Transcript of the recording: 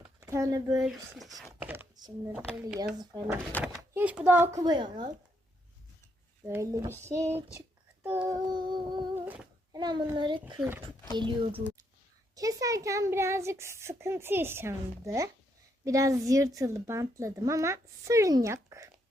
Bir tane böyle bir şey çıktı. Şimdi böyle yazı falan. Hiç bu daha okumuyorum. Böyle bir şey çıktı. Hemen bunları kırpıp geliyorum. Keserken birazcık sıkıntı yaşandı. Biraz yırtıldı, bantladım ama sorun yok.